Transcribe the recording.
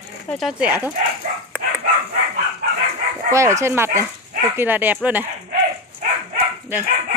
Thôi cho rẻ thôi. Quay ở trên mặt này, cực kỳ là đẹp luôn này. Đây.